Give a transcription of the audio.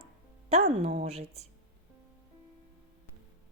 та ножиць.